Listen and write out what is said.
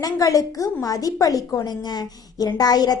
எண்ணங்களுக்கு மதிப்பளிக்கணுங்க. 2000.